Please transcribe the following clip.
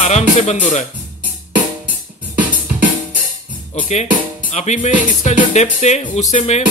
आराम से बंद हो रहा है। ओके, अभी मैं इसका जो डेप्थ है उससे मैं